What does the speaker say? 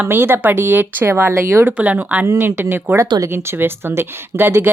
మీద పడి ఏడ్చే వాళ్ళ ఏడుపులను అన్నింటినీ కూడా తొలగించి వేస్తుంది. గది.